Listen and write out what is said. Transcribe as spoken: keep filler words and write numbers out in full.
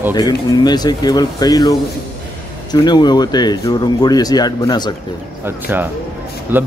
लेकिन उनमें से केवल कई लोग चुने हुए होते हैं जो रंगोली ऐसी आर्ट बना सकते हैं। अच्छा, मतलब।